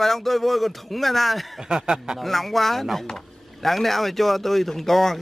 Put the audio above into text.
Vào trong tôi vôi còn thủng ra ra. Nóng quá. Nóng quá. Đáng lẽ phải cho tôi thùng to.